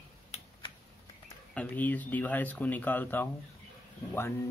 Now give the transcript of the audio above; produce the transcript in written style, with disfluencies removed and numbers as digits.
अभी इस डिवाइस को निकालता हूँ। 1।